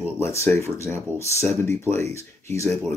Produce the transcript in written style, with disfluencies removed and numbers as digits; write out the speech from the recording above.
Let's say, for example, 70 plays, he's able to